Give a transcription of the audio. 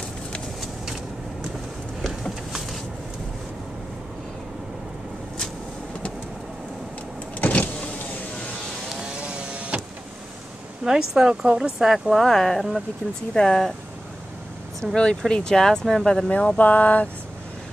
Nice little cul-de-sac lot. I don't know if you can see that. Some really pretty jasmine by the mailbox.